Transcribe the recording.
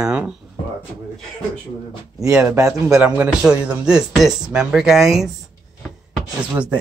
Yeah, the bathroom, but I'm going to show you them this. Remember, guys? This was the